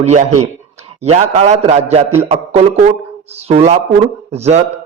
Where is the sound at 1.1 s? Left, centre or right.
Right.